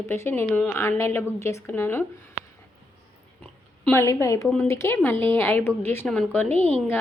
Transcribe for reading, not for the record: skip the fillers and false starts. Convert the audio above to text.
చెప్పేసి నేను ఆన్లైన్లో బుక్ చేసుకున్నాను. మళ్ళీ ఇవి అయిపో ముందుకే మళ్ళీ అవి బుక్ చేసినాం అనుకోండి, ఇంకా.